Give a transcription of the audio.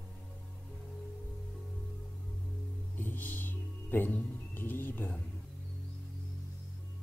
Ich bin Liebe.